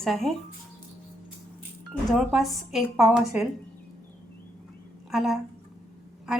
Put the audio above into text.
आहे, जवळपास एक पाव असेल आला. आणि.